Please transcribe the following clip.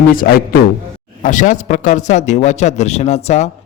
नेहमीच ऐकतो. अशाच प्रकारचा देवाच्या दर्शनाचा.